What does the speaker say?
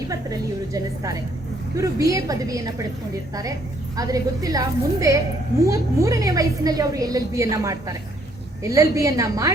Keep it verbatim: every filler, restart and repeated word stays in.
ಐವತ್ತರಲ್ಲಿ ಇವರು ಜನಿಸ್ತಾರೆ. ಇವರು B A ಪದವಿಯನ್ನ ಪಡೆದುಕೊಂಡಿರ್ತಾರೆ. ಆದರೆ ಗೊತ್ತಿಲ್ಲ, ಮುಂದೆ ಮೂವತ್ತ್ ಮೂರನೇ ವಯಸ್ಸಿನಲ್ಲಿ ಅವರು ಎಲ್ ಎಲ್ ಬಿಯನ್ನ ಮಾಡ್ತಾರೆ. ಎಲ್ ಎಲ್ ಬಿಯನ್ನ ಮಾಡಿ.